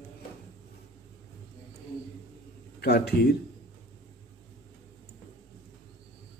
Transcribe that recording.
কাঠির।